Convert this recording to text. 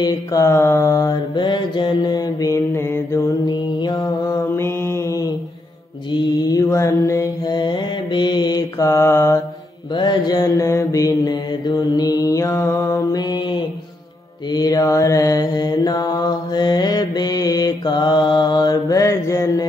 बेकार, भजन बिन दुनिया में जीवन है बेकार, भजन बिन दुनिया में तेरा रहना है बेकार, भजन।